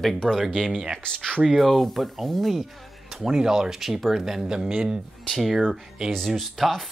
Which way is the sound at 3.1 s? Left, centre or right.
Centre.